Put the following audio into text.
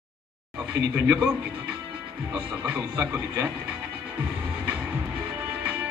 Ho finito il mio compito. Ho salvato un sacco di gente.